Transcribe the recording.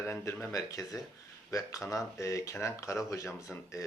Değerlendirme Merkezi ve Kenan Kara hocamızın